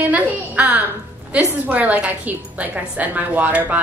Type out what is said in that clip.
This is where like I keep, like I said, my water bottle.